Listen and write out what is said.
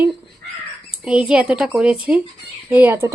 এই যে এতটা করেছি, এই এতটা।